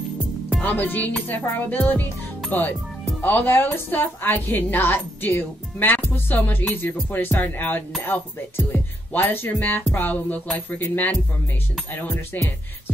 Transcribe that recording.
I'm a genius at probability, but all that other stuff I cannot do. Math was so much easier before they started adding the alphabet to it. Why does your math problem look like freaking Madden formations? I don't understand.